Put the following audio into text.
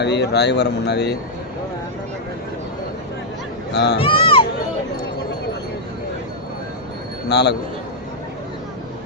అవి రాయవరం ఉన్నవి. 4.